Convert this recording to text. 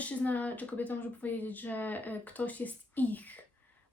Mężczyzna czy kobieta może powiedzieć, że ktoś jest ich.